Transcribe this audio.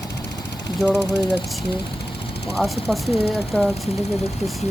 জড়ো হয়ে যাচ্ছে। আশেপাশে একটা ছেলেকে দেখতেছি।